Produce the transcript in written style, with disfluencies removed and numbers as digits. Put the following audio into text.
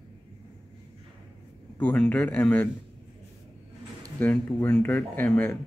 200 ml, then 200 ml.